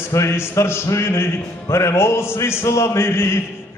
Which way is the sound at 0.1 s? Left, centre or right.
Left.